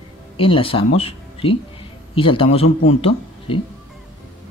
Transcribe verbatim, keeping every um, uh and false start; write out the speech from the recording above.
Enlazamos, ¿sí? Y saltamos un punto, ¿sí?